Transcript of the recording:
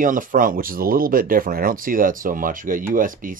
On the front, which is a little bit different. I don't see that so much. We got USB.